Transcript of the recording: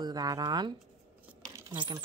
Glue that on. And I can